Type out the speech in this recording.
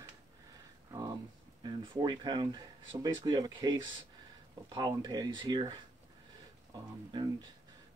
And 40 pound. So basically I have a case of pollen patties here, and